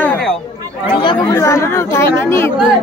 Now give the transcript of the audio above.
जीजा को बुलवा लो ना, उठाएंगे नहीं।